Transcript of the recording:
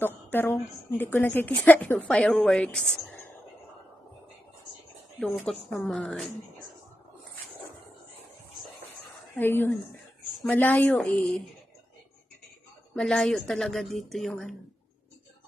Pero hindi ko nakikita yung fireworks. Lungkot naman. Ayun. Malayo eh. Malayo talaga dito yung ano.